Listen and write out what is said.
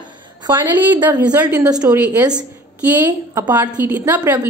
Finally the result in the story is कि apartheid इतना